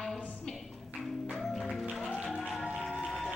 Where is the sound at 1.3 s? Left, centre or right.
Centre.